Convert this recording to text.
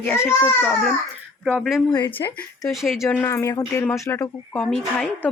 গ্যাসের খুব প্রবলেম হয়েছে, তো সেই জন্য আমি এখন তেল মশলাটা খুব কমই খাই। তো।